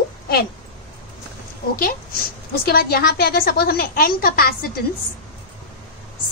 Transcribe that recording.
N. Okay, उसके बाद यहाँ पे अगर सपोज हमने एन कैपेसिटेंस।